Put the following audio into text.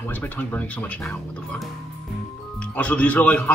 Why is my tongue burning so much now? What the fuck? Also, these are like